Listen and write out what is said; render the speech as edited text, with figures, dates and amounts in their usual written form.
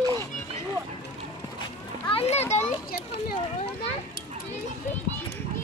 Anne dönüş yapamıyorum. O yüzden.